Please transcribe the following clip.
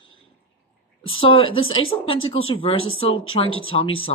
So this Ace of Pentacles reverse is still trying to tell me something.